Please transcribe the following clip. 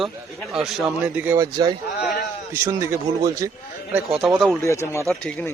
আর সামনের দিকে এবার যাই, পিছন দিকে ভুল বলছি, আরে কথা কথা উল্টে যাচ্ছে, মাথা ঠিক নেই।